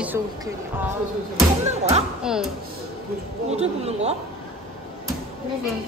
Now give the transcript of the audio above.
있어, 괜히. 아. 뽑는 거야? 응. 어떻게 뽑는 거야? 모르겠.